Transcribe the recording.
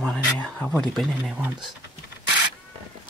One in here. I've already been in here once.